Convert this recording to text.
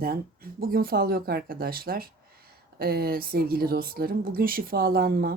Bugün fal yok arkadaşlar. Sevgili dostlarım. Bugün şifalanma.